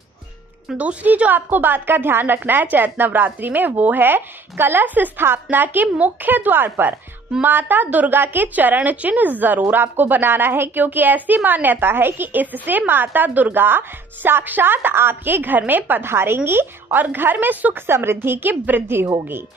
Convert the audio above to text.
दूसरी जो आपको बात का ध्यान रखना है चैत नवरात्रि में, वो है कलश स्थापना के मुख्य द्वार पर माता दुर्गा के चरण चिन्ह जरूर आपको बनाना है, क्योंकि ऐसी मान्यता है कि इससे माता दुर्गा साक्षात आपके घर में पधारेंगी और घर में सुख समृद्धि की वृद्धि होगी।